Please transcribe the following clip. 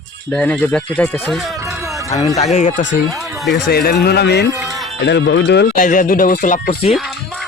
দেখেন এই যে ব্যক্তি যাইতেছে, আমি কিন্তু আগে গেতেছি, ঠিক আছে। এটা নুনামিন, এটা ববিদুল। তাই যে দুইটা বস্তু লাভ করছি।